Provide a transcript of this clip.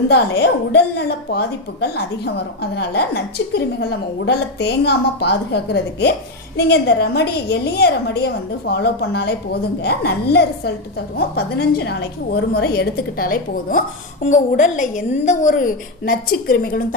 இருந்தாலே உடல்நல பாதிப்புகள் அதிகம் வரும். அதனால் நச்சுக்கிருமிகள் நம்ம உடலை தேங்காமல் பாதுகாக்கிறதுக்கு நீங்கள் இந்த ரெமடியை, எளிய ரெமடியை வந்து ஃபாலோ பண்ணாலே போதுங்க, நல்ல ரிசல்ட் தரும். 15 நாளைக்கு ஒரு முறை எடுத்துக்கிட்டாலே போதும். உங்கள் உடலில் எந்த ஒரு நச்சுக்கிருமிகளும்